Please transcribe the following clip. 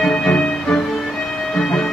(no speech)